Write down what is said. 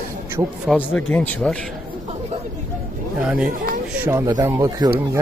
Çok fazla genç var. Yani şu anda ben bakıyorum.